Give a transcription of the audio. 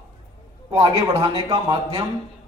को आगे बढ़ाने का माध्यम।